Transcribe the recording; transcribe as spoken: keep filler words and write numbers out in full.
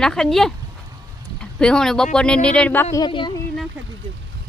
નાખી દઈએ. ભીહોણી બપોરની નિરણ બાકી હતી. નાખી દીધું.